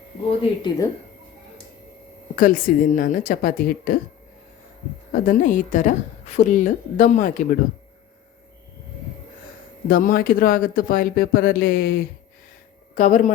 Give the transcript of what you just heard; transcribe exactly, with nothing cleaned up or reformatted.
ಗೋಧಿ ಹಿಟ್ಟಿದು ಕಲಸಿದ್ದೀನಿ ನಾನು ಚಪಾತಿ ಹಿಟ್ಟು. ಅದನ್ನು ಈ ಥರ ಫುಲ್ ದಮ್ ಹಾಕಿ ಬಿಡುವ. ದಮ್ ಹಾಕಿದರೂ ಆಗುತ್ತೆ, ಫಾಯಿಲ್ ಪೇಪರಲ್ಲಿ ಕವರ್.